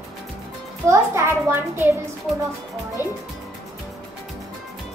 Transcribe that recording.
First add 1 tablespoon of oil.